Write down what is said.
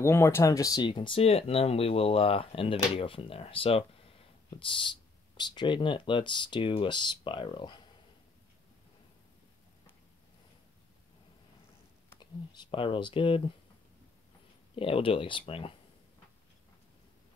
One more time just so you can see it, and then we will end the video from there. So let's straighten it. Let's do a spiral. Okay, spiral's good. Yeah, we'll do it like a spring.